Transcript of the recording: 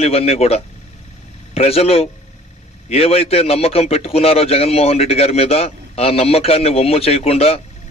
ఇవన్నీ కూడా ప్రజలు ఏవైతే నమ్మకం పెట్టుకున్నారో జగన్మోహన్ రెడ్డి గారి మీద, ఆ నమ్మకాన్ని వమ్ము చేయకుండా.